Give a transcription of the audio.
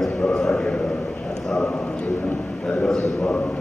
భరోసా కేంద్రాలు అది చాలా మన జీవితం, అది కూడా చెప్పుకోవాలి.